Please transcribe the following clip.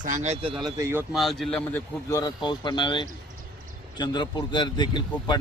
सांगायचं झालं तर यवतमाळ जिल्ह्यामध्ये खूप जोरात पाऊस पडणार आहे. चंद्रपूरकर देखील खूप पडणार.